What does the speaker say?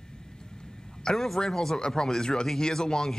I don't know if Rand Paul's a problem with Israel. I think he has a long